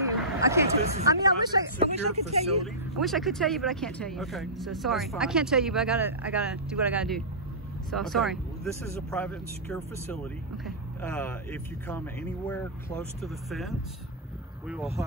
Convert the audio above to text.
I can't. I mean, I wish I could tell you. I wish I could tell you, but I can't tell you. Okay. So sorry. I can't tell you, but I gotta do what I gotta do. So okay. Sorry. Well, this is a private and secure facility. Okay. If you come anywhere close to the fence, we will.